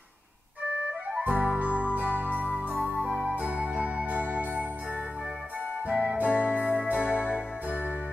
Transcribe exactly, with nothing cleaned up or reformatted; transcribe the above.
(no speech)